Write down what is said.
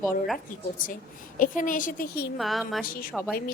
বড়রা কি করছে। এখানে এসে দেখি মা, মাসি সবাই মিলে।